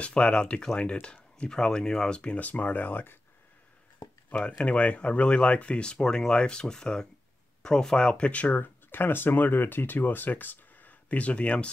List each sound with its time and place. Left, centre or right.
0.0 s speech: centre
4.3 s speech: centre